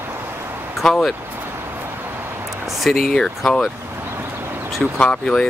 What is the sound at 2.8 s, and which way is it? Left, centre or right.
Speech, centre.